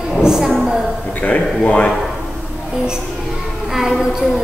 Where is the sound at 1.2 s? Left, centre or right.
Left.